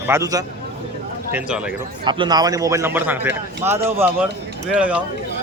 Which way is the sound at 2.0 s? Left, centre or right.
Centre.